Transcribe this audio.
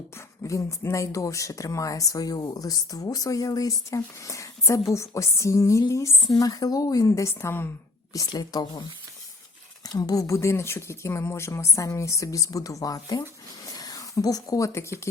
Він найдовше тримає свою листву, своє листя. Це був осінній ліс на Хеллоуін, десь там після того. Був будиночок, який ми можемо самі собі збудувати. Був котик, який